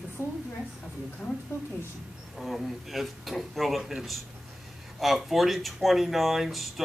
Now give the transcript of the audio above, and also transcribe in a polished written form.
The full address of your current location. It's 4029.